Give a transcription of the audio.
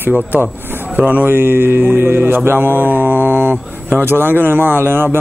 Difficoltà, però noi abbiamo giocato anche noi male, non abbiamo.